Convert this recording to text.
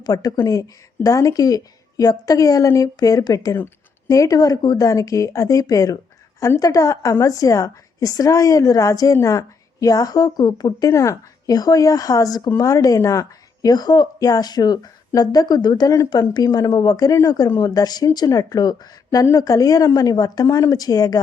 పట్టుకుని దానికి యొక్తయేలని పేరు పెట్టెను. నేటి వరకు దానికి అదే పేరు. అంతటా అమజ్యా ఇశ్రాయేలు రాజైన యాహోకు పుట్టిన యెహోయాహాజు కుమారుడైన యెహోయాషు నొద్దకు దూతలను పంపి మనము ఒకరినొకరము దర్శించునట్లు నన్ను కలియరమ్మని వర్తమానము చేయగా.